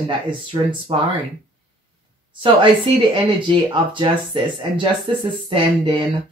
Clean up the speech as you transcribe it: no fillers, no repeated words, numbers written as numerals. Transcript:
That is transpiring. So I see the energy of justice, and justice is standing.